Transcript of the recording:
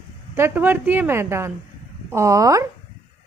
तटवर्तीय मैदान और।